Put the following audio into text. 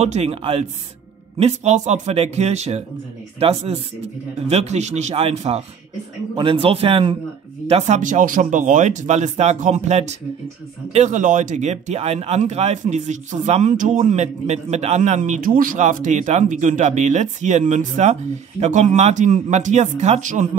Outing als Missbrauchsopfer der Kirche, das ist wirklich nicht einfach. Und insofern, das habe ich auch schon bereut, weil es da komplett irre Leute gibt, die einen angreifen, die sich zusammentun mit anderen MeToo-Straftätern, wie Günter Beelitz hier in Münster. Da kommt Matthias Katsch und